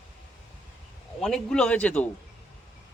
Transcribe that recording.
অনেকগুলো হয়েছে তো।